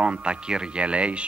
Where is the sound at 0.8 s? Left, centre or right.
Right.